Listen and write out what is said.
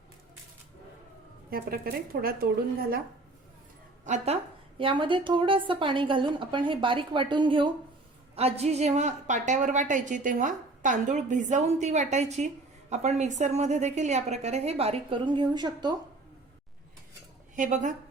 या प्रकारे थोडा तोडून घाला. आता यामध्ये थोडंसं पाणी घालून आपण हे बारीक वाटून घेऊ. आजी जेव्हा पाट्यावर वाटायची तेव्हा तांदूळ भिजवून ती वाटायची. आपण मिक्सरमध्ये देखील या प्रकारे हे बारीक करून घेऊ शकतो. हे बघा.